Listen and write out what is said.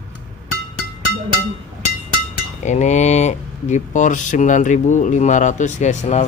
Ini GeForce 9500 guys, senar.